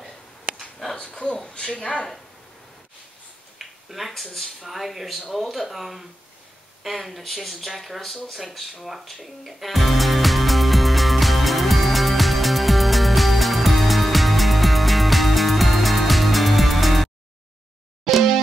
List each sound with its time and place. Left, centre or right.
0.9 s speech: left
3.5 s a sound: centre
4.1 s speech: centre
8.4 s music: centre